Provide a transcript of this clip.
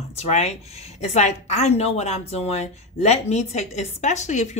right? It's like, I know what I'm doing. Let me take, especially if